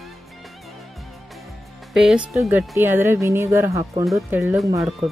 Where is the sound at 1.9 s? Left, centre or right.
Centre.